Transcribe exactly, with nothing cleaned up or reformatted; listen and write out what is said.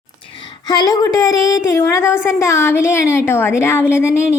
Hello കൂട്ടുകാരെ, തിരുവോണ ദിവസം രാവിലെയാണ് കേട്ടോ. അത് രാവിലെ തന്നെ.